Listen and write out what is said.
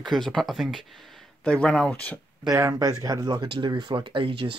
Because I think they ran out. They haven't basically had like a delivery for like ages.